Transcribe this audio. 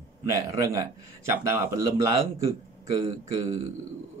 ណែរឹងចាប់ដើមអាព្រលឹមឡើងគឺ។